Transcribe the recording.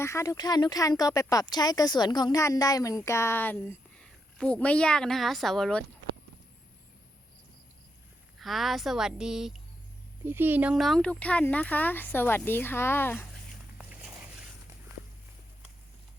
นะคะทุกท่านทุกท่านก็ไปปรับใช้กระสวนของท่านได้เหมือนกัน ปลูกไม่ยากนะคะเสาวรส ค่ะสวัสดี พี่ๆน้องๆทุกท่านนะคะ สวัสดีค่ะ